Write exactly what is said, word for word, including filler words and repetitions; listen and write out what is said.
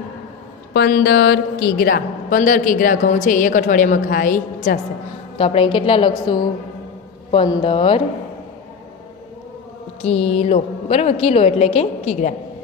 પંદર કિગ્રા. પંદર કિગ્રા ઘઉં છે એક અઠવાડિયામાં ખાઈ જશે. તો આપણે અહીં કેટલા લખશું? પંદર કિલો, બરાબર? કિલો એટલે કે કિગ્રા.